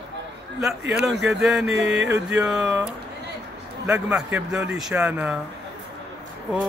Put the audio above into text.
ܠܐ، ܝܠܘܢܟܐ ܕܝܢܝ ܐܕܝܘܡ ܠܐ ܟܡܚܟܝ ܒܕܗܘ ܠܫܢܐ.